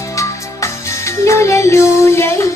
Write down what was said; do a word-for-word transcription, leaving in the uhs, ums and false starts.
Люля, люля.